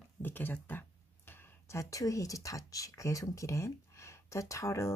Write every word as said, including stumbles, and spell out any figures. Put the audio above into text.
느껴졌다. 자, to his touch, 그의 손길엔 the turtle.